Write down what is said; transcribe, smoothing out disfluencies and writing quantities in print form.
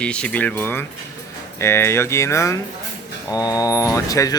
21분. 예, 여기는 제주.